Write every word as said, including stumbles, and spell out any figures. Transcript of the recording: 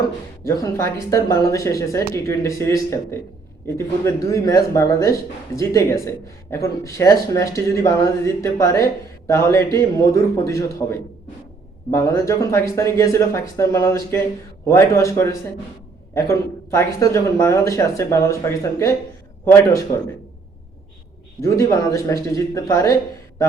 যখন পাকিস্তান বাংলাদেশে এসেছে T twenty series খেলতে, ইতিপূর্বে দুই ম্যাচ বাংলাদেশ জিতে গেছে। এখন শেষ ম্যাচটি যদি বাংলাদেশ জিততে পারে, তাহলে এটি মধুর প্রতিশোধ হবে। বাংলাদেশ যখন পাকিস্তানে গিয়েছিল, পাকিস্তান বাংলাদেশকে হোয়াইট ওয়াশ করেছে। এখন পাকিস্তান যখন বাংলাদেশে আসছে, বাংলাদেশ পাকিস্তানকে হোয়াইট ওয়াশ করবে। যদি বাংলাদেশ ম্যাচটি জিততে পারে।